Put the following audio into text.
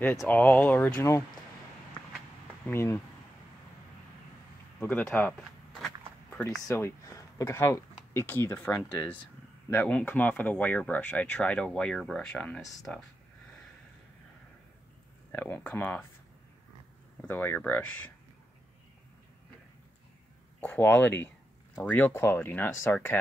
It's all original. I mean, look at the top. Pretty silly. Look at how icky the front is. That won't come off with a wire brush. I tried a wire brush on this stuff. That won't come off with a wire brush. Quality. Real quality, not sarcastic.